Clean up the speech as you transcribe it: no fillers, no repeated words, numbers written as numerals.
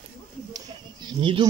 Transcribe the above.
Не думаю.